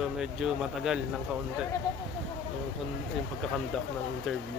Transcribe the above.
Medyo matagal ng kaunti yung pagka-conduct ng interview.